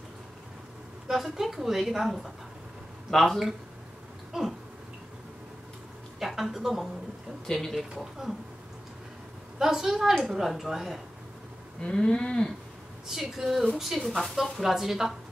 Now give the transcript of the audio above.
나 스테이크보다 이게 나은 것 같아. 맛은? 응. 약간 뜯어먹는 느낌? 재미도 있고. 응. 나 순살을 별로 안 좋아해. 혹시 그 봤어? 브라질 닭?